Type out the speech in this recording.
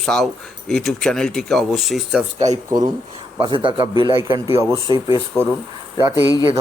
Sau YouTube চ্যানেলটিকে অবশ্যই subscribe করুন, পাশে থাকা বেল আইকনটি অবশ্যই প্রেস করুন, যাতে এই যে।